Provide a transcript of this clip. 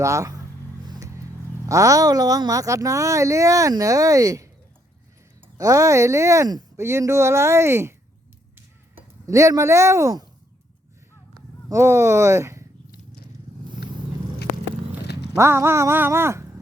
เอาระวังหมากัดนะไอเลียนเอ้ย เอ้ยเลียนไปยืนดูอะไร เลียนมาเร็ว โอ้ย มามามามา